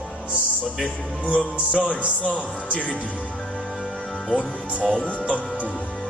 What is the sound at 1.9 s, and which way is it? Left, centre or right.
Speech, right.